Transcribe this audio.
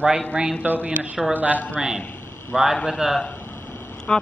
Right rein, Sophie, and a short left rein. Ride with a